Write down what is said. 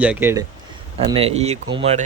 કેડે અને એ ઘુમાડે.